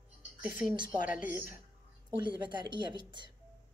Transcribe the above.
Det finns bara liv. Och livet är evigt.